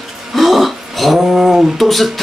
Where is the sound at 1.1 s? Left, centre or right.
Centre.